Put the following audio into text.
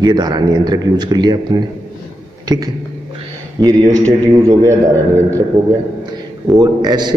ये धारा नियंत्रक यूज कर लिया आपने, ठीक है। ये रियोस्टेट यूज हो गया, धारा नियंत्रक हो गया। और ऐसे